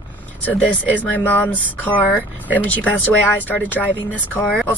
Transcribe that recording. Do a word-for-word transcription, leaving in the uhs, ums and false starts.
So this is my mom's car, and when she passed away, I started driving this car.